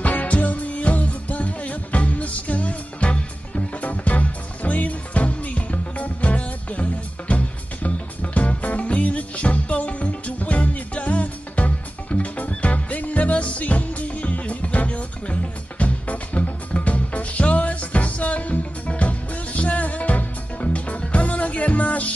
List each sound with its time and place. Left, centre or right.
0.0 s music: left